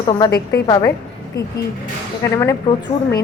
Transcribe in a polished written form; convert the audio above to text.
তোমরা দেখতেই পাবে কি কি এখানে, মানে প্রচুর।